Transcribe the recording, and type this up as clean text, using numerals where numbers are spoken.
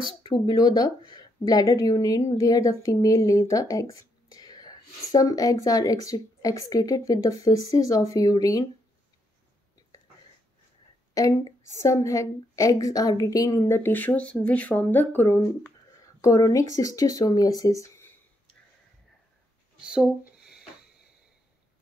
To below the bladder urine where the female lays the eggs. Some eggs are excreted with the feces of urine, and some eggs are retained in the tissues which form the chronic schistosomiasis. So